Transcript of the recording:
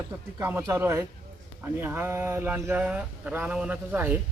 आता ती कामं चालू आहेत आणि हा लांडगा रानावनाचाच आहे.